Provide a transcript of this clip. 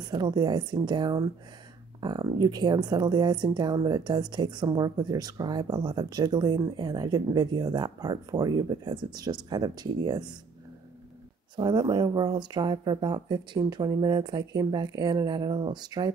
Settle the icing down. You can settle the icing down, but it does take some work with your scribe, a lot of jiggling, and I didn't video that part for you because it's just kind of tedious. So I let my overalls dry for about 15-20 minutes. I came back in and added a little stripe.